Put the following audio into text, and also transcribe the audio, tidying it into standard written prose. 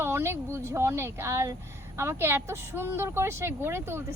অনেক বুঝে, অনেক। আর আমাকে এত সুন্দর করে সে গড়ে তুলতেছে।